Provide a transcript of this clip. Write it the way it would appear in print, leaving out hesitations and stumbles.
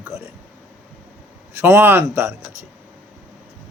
করেন, সমান তার কাছে।